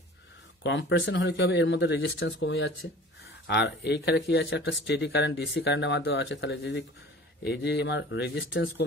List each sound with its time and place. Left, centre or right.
0.7 s speech: left